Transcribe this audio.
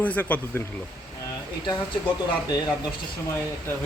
হয়েছে কতদিন হলো? এটা হচ্ছে গত রাতে রাত 10টার সময় একটা।